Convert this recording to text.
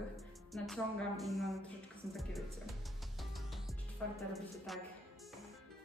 Naciągam i no troszeczkę są takie, wiecie. Czwarte robi się tak.